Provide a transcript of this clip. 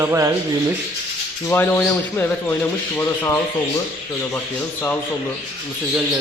Bayağı bir büyümüş. Yuvayla oynamış mı? Evet, oynamış. Yuvada sağlı sollu. Şöyle bakıyorum. Sağlı sollu mısırganları.